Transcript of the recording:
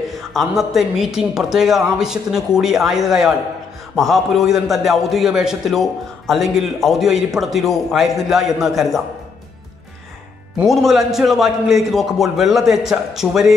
അന്നത്തെ മീറ്റിംഗ് പ്രത്യേക ആവശ്യത്തിന് കൂടി ആയതായാൽ മഹാപുരോഹിതൻ തന്റെ ഔദ്യോഗിക വേഷത്തിലോ അല്ലെങ്കിൽ ഔദ്യോഗിക ഇരിപ്പിടത്തിലോ ആയിരുന്നില്ല എന്ന് കരുതാം. 3 മുതൽ 5 വാക്യങ്ങളിലേക്ക് നോക്കുമ്പോൾ വെള്ള തേച്ച ചുവരെ.